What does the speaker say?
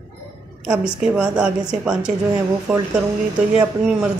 अब इसके बाद आगे से पांचे जो हैं वो फोल्ड करूँगी। तो ये अपनी मर्ज़ी।